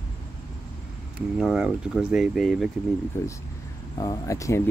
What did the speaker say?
You know, that was because they evicted me because I can't be.